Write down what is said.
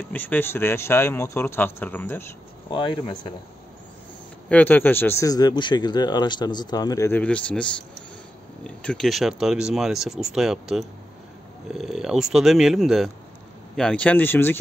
75 liraya Şahin motoru taktırırım der. O ayrı mesele. Evet arkadaşlar, siz de bu şekilde araçlarınızı tamir edebilirsiniz. Türkiye şartları bizi maalesef usta yaptı. Usta demeyelim de yani kendi işimizi